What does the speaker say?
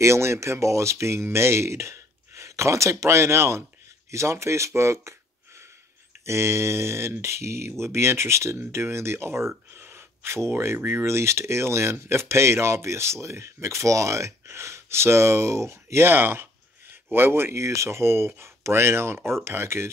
Alien Pinball is being made, contact Brian Allen. He's on Facebook, and he would be interested in doing the art for a re-released Alien, if paid, obviously, McFly. So, yeah, why wouldn't you use a whole Brian Allen art package?